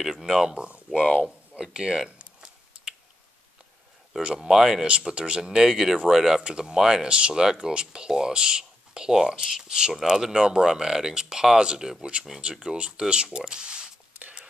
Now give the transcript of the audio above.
Number. Well, again, there's a minus, but there's a negative right after the minus, so that goes plus, plus. So now the number I'm adding is positive, which means it goes this way.